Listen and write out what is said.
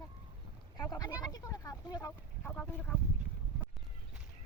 খাও খাও, তুমি খাও, তুমিও খাও, খাও খাও, তুমিও খাও।